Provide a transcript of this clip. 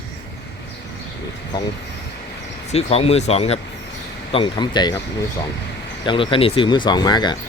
ของซื้อของมือสองครับ ต้องทำใจครับมือสองจังรถคันนี้ซื้อมือสองมากะ